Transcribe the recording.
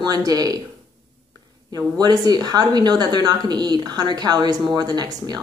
One day. You know, what is it? How do we know that they're not going to eat 100 calories more the next meal?